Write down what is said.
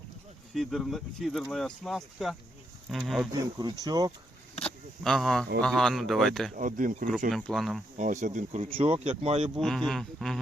Фідерна оснастка, один крючок. Ага, ну давайте Один крючок. крупним планом. Ось один крючок, як має бути.